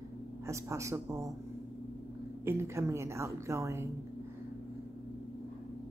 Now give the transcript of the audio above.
Has possible incoming and outgoing.